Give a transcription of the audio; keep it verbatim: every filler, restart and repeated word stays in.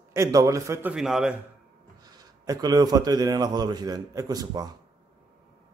E dopo l'effetto finale è quello che ho fatto vedere nella foto precedente, è questo qua.